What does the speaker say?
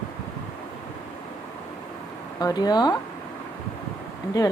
Oreo, എന്റെ.